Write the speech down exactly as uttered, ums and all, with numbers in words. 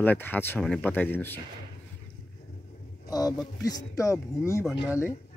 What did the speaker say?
थाहा छ भने बताइदिनुहोस् न। अब पृष्ठभूमि भन्नाले।